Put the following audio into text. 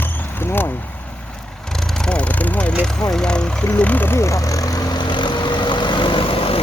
เป็นฮอย ฮอยก็เป็นฮอยเล็กฮอยใหญ่ เป็นหลุมก็มีครับ